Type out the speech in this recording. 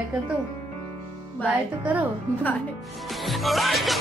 कर दो, बाय तो करो, बाय।